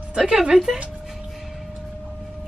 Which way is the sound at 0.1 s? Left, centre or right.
Centre.